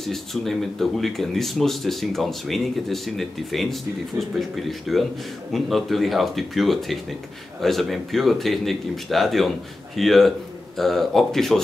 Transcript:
Es ist zunehmend der Hooliganismus, das sind ganz wenige, das sind nicht die Fans, die die Fußballspiele stören, und natürlich auch die Pyrotechnik. Also wenn Pyrotechnik im Stadion hier abgeschossen